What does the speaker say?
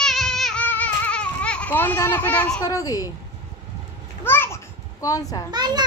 कौन गाना पे डांस करोगी? कौन सा?